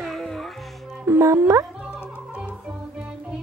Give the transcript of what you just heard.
Mama.